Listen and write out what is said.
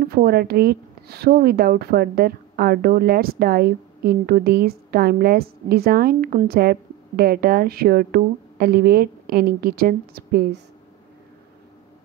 For a treat. So without further ado, let's dive into these timeless design concepts that are sure to elevate any kitchen space.